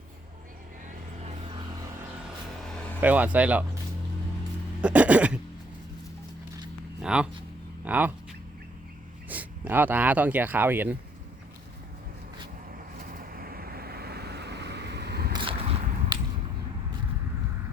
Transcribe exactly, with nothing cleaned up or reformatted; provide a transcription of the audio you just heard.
ไปหอดใส่แล้ว เอา เอา เอาตาหาท้องเขียขาวเห็น